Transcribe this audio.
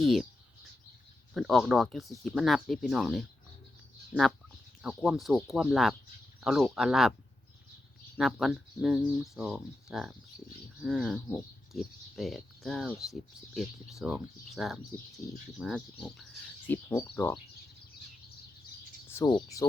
เพิ่นออกดอกจั่งซี้สิมานับเด้พี่น้องนี่ นับเอาความโชคความลาภ เอาโชคเอาลาภ นับก่อน หนึ่ง สอง สาม สี่ ห้า หก เจ็ด แปด เก้า 10 11 12 13 14 15 16 16 ดอก โชค โช